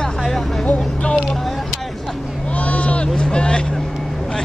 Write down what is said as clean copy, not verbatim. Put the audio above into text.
係啊，戇鳩啊！係啊係啊。冇錯冇錯。